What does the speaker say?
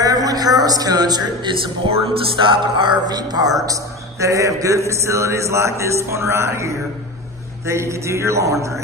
Traveling cross country, it's important to stop at RV parks that have good facilities like this one right here that you can do your laundry.